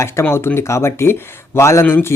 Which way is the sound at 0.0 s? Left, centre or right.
Left.